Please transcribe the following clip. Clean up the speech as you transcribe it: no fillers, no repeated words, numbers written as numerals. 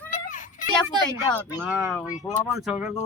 ফুটাইতে হবে। না, পোলাপান।